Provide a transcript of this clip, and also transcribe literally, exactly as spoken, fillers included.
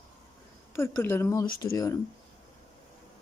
Pırpırlarımı oluşturuyorum.